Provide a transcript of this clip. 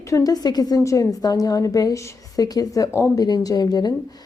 Neptün de 8. evinizden, yani 5, 8 ve 11. evlerin